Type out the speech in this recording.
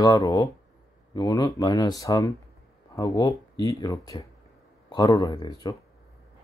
대괄호 요거는 마이너스 3 하고 2 이렇게 괄호로 해야 되죠.